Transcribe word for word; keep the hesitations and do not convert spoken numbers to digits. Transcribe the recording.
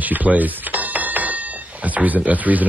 She plays. That's reason. That's reason.